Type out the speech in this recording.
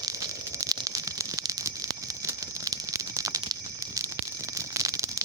(no speech)